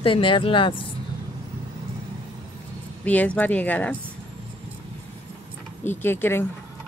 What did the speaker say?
Tener las 10 variegadas. ¿Y qué creen?